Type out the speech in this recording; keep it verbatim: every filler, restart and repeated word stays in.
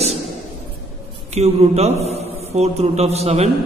Cube root of fourth root of seven.